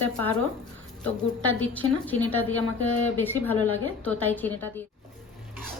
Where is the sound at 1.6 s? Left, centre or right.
Centre.